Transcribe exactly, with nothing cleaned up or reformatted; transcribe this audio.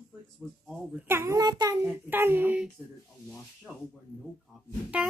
Was all recorded Dun, dun, and it's now considered a lost show where no copies.